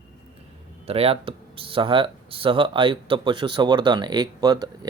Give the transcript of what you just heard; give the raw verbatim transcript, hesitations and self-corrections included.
तर यात सहा सह आयुक्त पशुसंवर्धन एक पद.